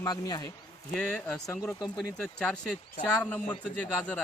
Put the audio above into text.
मागणी आहे. हे संग्रो कंपनीचं 404 नंबरचं जे गाजर.